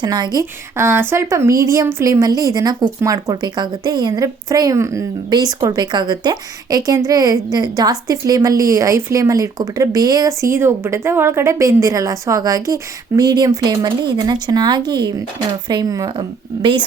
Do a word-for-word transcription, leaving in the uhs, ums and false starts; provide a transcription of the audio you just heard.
ಚೆನ್ನಾಗಿ ಸ್ವಲ್ಪ ಮೀಡಿಯಮ್ ಫ್ಲೇಮಲ್ಲಿ ಇದನ್ನು ಕುಕ್ ಮಾಡ್ಕೊಳ್ಬೇಕಾಗುತ್ತೆ, ಅಂದರೆ ಫ್ರೈ ಬೇಯಿಸ್ಕೊಳ್ಬೇಕಾಗುತ್ತೆ. ಏಕೆಂದರೆ ಜಾಸ್ತಿ ಫ್ಲೇಮಲ್ಲಿ, ಹೈ ಫ್ಲೇಮಲ್ಲಿ ಇಟ್ಕೊಬಿಟ್ರೆ ಬೇಗ ಸೀದು ಹೋಗ್ಬಿಡುತ್ತೆ, ಒಳಗಡೆ ಬೆಂದಿರಲ್ಲ. ಸೊ ಹಾಗಾಗಿ ಮೀಡಿಯಮ್ ಫ್ಲೇಮಲ್ಲಿ ಇದನ್ನು ಚೆನ್ನಾಗಿ ಫ್ರೈ ಬೇಯಿಸ್.